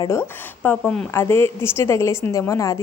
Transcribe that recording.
పాపం అదే దిష్టి తగిలేసిందేమో నాది.